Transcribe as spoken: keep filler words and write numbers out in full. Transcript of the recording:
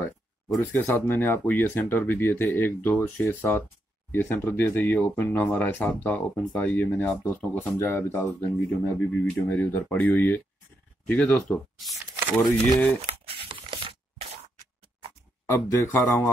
और इसके साथ मैंने आपको ये सेंटर भी दिए थे, एक दो छः सात ये सेंटर दिए थे। ये ओपन हमारा हिसाब था ओपन का, ये मैंने आप दोस्तों को समझाया भी था उस दिन वीडियो में, अभी भी वीडियो मेरी उधर पड़ी हुई है, ठीक है दोस्तों। और ये अब देखा रहा हूँ।